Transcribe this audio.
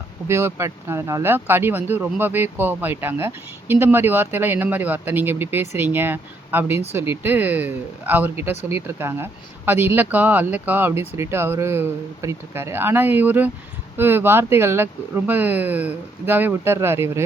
உபயோகப்படுத்தினதுனால கனி வந்து ரொம்பவே கோவமாயிட்டாங்க. இந்த மாதிரி வார்த்தையெல்லாம் என்ன மாதிரி வார்த்தை, நீங்கள் இப்படி பேசுகிறீங்க அப்படின்னு சொல்லிட்டு அவர்கிட்ட சொல்லிகிட்டு இருக்காங்க. அது இல்லைக்கா அல்லக்கா அப்படின்னு சொல்லிட்டு அவர் இது பண்ணிகிட்ருக்காரு. ஆனால் இவர் வார்த்தைகள்லாம் ரொம்ப இதாகவே விட்டுறாரு இவர்.